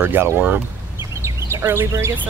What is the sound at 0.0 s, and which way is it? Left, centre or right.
Speech, right.